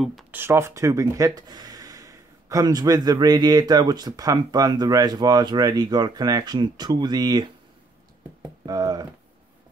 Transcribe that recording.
Soft tubing kit. Comes with the radiator, which the pump and the reservoir has already got a connection to the